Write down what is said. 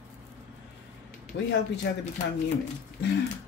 We help each other become human.